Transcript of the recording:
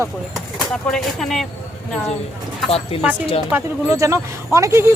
করে। তারপরে এখানে পাতিলগুলো যেন অনেকে কি।